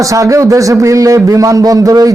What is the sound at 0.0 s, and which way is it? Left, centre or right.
Speech, right.